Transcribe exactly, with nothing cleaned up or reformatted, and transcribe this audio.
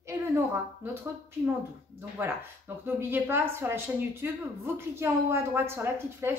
Et le Nora, notre piment doux. Donc voilà. Donc n'oubliez pas, sur la chaîne YouTube, vous cliquez en haut à droite sur la petite flèche.